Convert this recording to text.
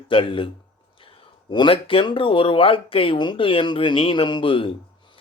தள்ளு. உனக்கென்று ஒரு வாழ்க்கை உண்டு என்று நீ நம்பு.